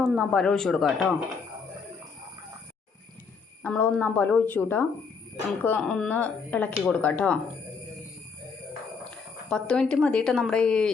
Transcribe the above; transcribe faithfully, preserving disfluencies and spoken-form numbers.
ഒന്നാം പാൽ ഒഴിച്ചു കൊടുക്കാം കേട്ടോ. നമ്മൾ ഒന്നാം പാൽ ഒഴിച്ചു കേട്ടോ. നമുക്ക് ഒന്ന് ഇളക്കി കൊടുക്കാം കേട്ടോ. പത്ത് മിനിറ്റ് മതി കേട്ടോ നമ്മുടെ ഈ.